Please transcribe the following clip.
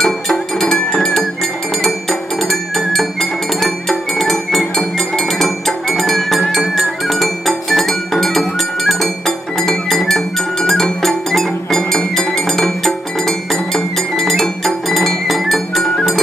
(no speech)